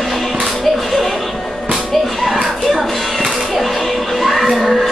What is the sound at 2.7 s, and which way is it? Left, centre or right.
Music, centre.